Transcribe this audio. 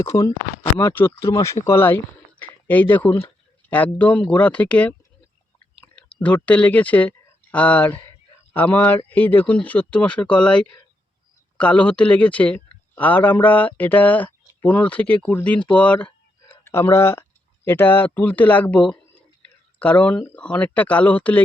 দেখুন আমার চৈত্র মাসে কলাই, এই দেখুন একদম গোড়া থেকে ধরতে লেগেছে। আর আমার এই দেখুন চৈত্র মাসের কলাই কালো হতে লেগেছে। আর আমরা এটা 15 থেকে 20 দিন পর আমরা এটা তুলতে লাগবো, কারণ অনেকটা কালো হতে লেগে।